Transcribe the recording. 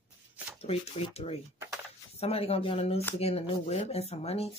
333. Somebody gonna be on the news for getting a new whip and some money.